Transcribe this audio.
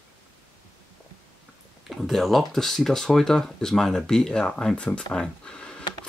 Und der Lok, das sieht das heute, ist meine BR 151.